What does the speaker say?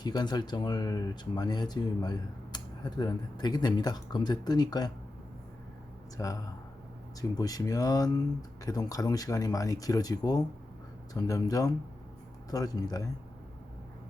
기간 설정을 좀 많이 해야 되는데 되긴 됩니다. 금세 뜨니까요. 자, 지금 보시면 가동 시간이 많이 길어지고 점점점 떨어집니다.